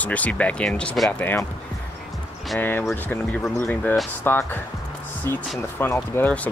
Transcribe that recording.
Passenger seat back in, just without the amp. And we're just going to be removing the stock seats in the front altogether so